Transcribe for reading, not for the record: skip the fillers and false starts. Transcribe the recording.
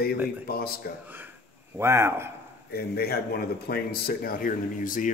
Bailey Bosscha. Wow. And they had one of the planes sitting out here in the museum.